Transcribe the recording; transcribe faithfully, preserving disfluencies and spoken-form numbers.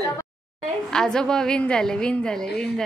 आजोबा विन झाले, विन झाले, विन झाले.